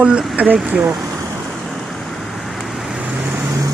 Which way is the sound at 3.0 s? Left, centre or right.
Centre.